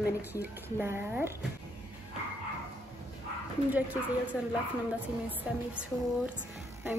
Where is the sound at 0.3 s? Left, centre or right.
Centre.